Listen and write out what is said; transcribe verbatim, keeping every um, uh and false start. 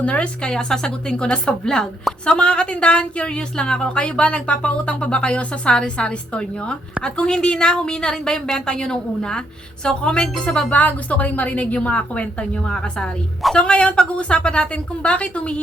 Nurse, kaya sasagutin ko na sa vlog. So mga katindahan, curious lang ako, kayo ba nagpapautang pa ba kayo sa sari-sari store nyo? At kung hindi na, humina rin ba yung benta nyo nung una? So comment nyo sa baba, gusto ko rin marinig yung mga kwento nyo, mga kasari. So ngayon, pag-uusapan natin kung bakit humihina